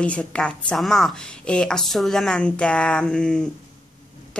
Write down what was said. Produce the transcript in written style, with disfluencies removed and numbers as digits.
Di secchezza, ma è assolutamente.